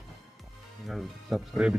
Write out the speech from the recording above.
നിങ്ങൾ സബ്സ്ക്രൈബ്.